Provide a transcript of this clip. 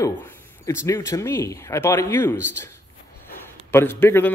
It's new to me. I bought it used. But it's bigger than